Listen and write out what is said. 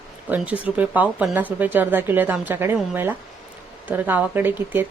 25 रुपये पाव, 50 रुपयाचे अर्धा किलो आहेत आमच्याकडे मुंबईला. तर गावाकडे किती आहेत?